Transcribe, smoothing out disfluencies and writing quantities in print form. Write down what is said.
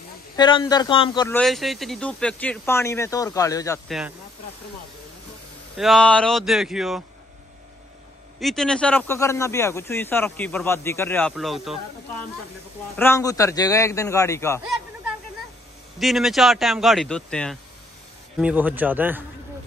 फिर अंदर काम कर लो, ऐसे इतनी धूप पे पानी में तो और काले हो जाते हैं यार। ओ देखियो, इतने सरफ का करना भी है कुछ, ये सरफ की बर्बादी कर रहे हो आप लोग तो। रंग उतर जाएगा एक दिन गाड़ी का। दिन में 4 टाइम गाड़ी धोते हैं। गर्मी बहुत ज्यादा है।